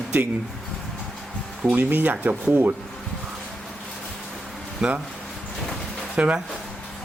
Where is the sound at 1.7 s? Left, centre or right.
Right.